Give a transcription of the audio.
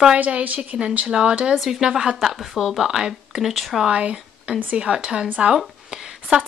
Friday, chicken enchiladas. We've never had that before, but I'm going to try and see how it turns out. Saturday,